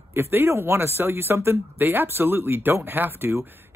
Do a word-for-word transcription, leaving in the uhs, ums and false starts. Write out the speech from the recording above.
If they don't want to sell you something, they absolutely don't have to.